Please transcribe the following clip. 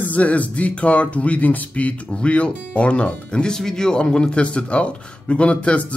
Is the SD card reading speed real or not? In this video, I'm going to test it out. We're going to test the